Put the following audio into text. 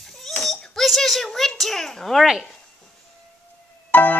Wizards in Winter. All right.